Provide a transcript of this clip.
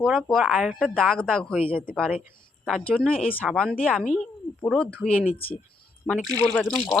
পরার পর আর একটা দাগ দাগ হয়ে যেতে পারে, তার জন্য এই সাবান দিয়ে আমি পুরো ধুয়ে নিচ্ছি। মানে কি বলবো, একদম।